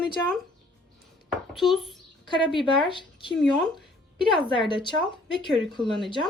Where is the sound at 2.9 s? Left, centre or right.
Centre.